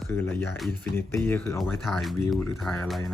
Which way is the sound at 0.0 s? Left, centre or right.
Centre.